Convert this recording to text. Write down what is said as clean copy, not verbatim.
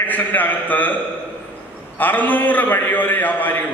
അകത്ത് 600 വഴിയോര വ്യാപാരികൾ.